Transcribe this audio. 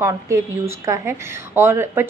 Concave use का है और।